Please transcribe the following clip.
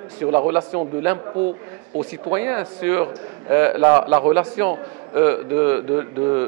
Sur la relation de l'impôt aux citoyens, sur la relation de